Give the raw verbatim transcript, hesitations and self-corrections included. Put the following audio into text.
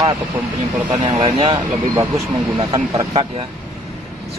Ataupun penyemprotan yang lainnya lebih bagus menggunakan perekat ya.